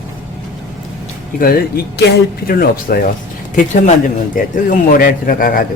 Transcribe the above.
이걸 익게 할 필요는 없어요. 데쳐만 주면 돼요. 뜨거운 물에 들어가가지고.